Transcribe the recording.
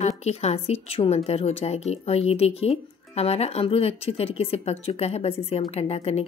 आपकी खांसी छूमंतर हो जाएगी। और ये देखिए हमारा अमरूद अच्छी तरीके से पक चुका है। बस इसे हम ठंडा करने।